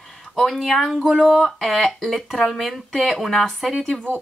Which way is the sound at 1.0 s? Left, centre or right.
Centre.